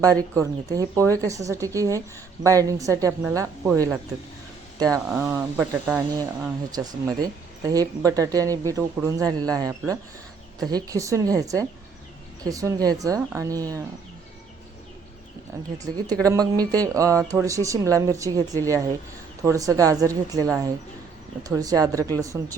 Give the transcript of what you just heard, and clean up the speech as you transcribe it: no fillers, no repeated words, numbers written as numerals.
बारीक करून घेते. हे पोहे कशासाठी की हे बाइंडिंगसाठी आपल्याला पोहे लागतात त्या बटाटा आणि ह्याच्यामध्ये. तर हे बटाटे आणि बीट उकडून झालेलं आहे आपलं. तर हे खिसून घ्यायचं आहे, खिसून घ्यायचं आणि घेतलं की तिकडं मग मी ते थोडीशी शिमला मिरची घेतलेली आहे, थोडंसं गाजर घेतलेलं आहे, थोडीशी अद्रक लसूणची.